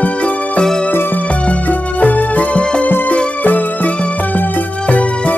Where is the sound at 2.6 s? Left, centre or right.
Left.